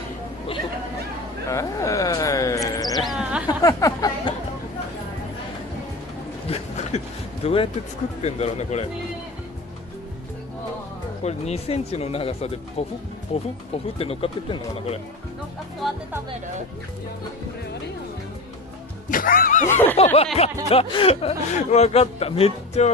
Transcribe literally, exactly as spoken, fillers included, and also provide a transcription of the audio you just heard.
はい。どうやって作ってんだろうね、これ。これにセンチの長さでポフポフポフって乗っかってってんのかな、これ。どっか座って食べる？わかった、わかった、めっちゃ。